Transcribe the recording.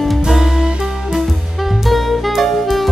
(no speech)